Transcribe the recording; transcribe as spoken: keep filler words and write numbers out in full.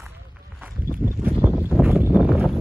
(no speech)